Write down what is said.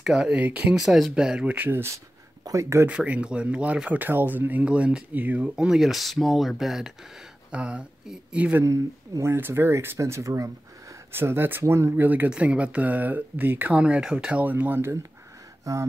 Got a king-size bed, which is quite good for England. A lot of hotels in England, you only get a smaller bed, even when it's a very expensive room. So that's one really good thing about the Conrad Hotel in London.